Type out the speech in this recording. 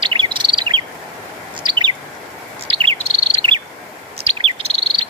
(no speech)